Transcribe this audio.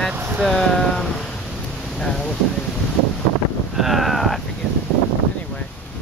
That's, what's the name of it? I forget. Anyway.